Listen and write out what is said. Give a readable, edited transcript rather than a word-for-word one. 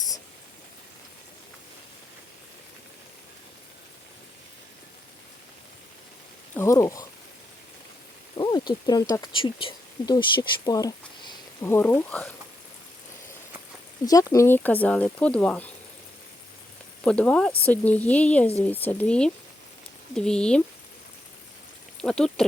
Горох. Ой, тут прям так чуть дощик шпаре. Горох. Як мені казали, по два. По два з однієї, ось дивіться, дві, дві, а тут три.